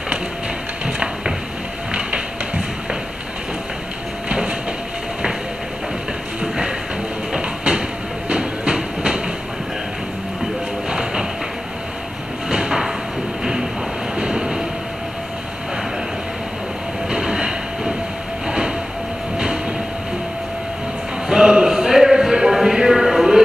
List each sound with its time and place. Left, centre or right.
0.8 s a sound: right
1.9 s music: right
4.3 s train: right
6.4 s music: centre
7.3 s train: right
10.9 s train: centre
12.4 s a sound: centre
13.4 s train: centre
17.1 s train: centre
19.3 s train: centre
21.3 s a sound: right